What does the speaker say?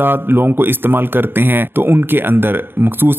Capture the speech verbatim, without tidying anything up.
लौंग को इस्तेमाल करते हैं तो उनके अंदर मखसूस।